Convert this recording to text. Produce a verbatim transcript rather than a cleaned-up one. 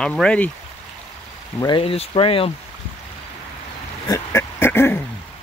I'm ready. I'm ready to spray 'em.